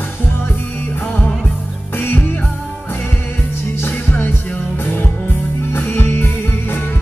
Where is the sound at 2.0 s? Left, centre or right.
Left.